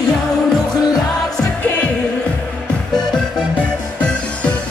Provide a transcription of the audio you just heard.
Jou nog een laatste keer.